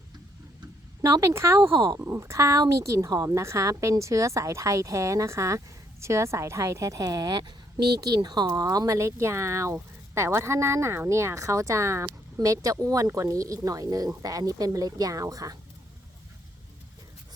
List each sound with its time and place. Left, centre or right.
1.2 s a woman's voice: right
1.7 s speech: right
2.0 s a woman's voice: right
9.0 s a woman's voice: right